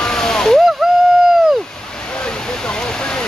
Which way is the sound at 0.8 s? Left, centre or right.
Centre.